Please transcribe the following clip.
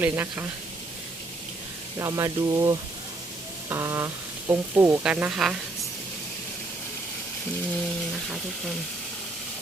เลยนะคะ เรามาดู องค์ปู่กันนะคะ นี่นะคะทุกคน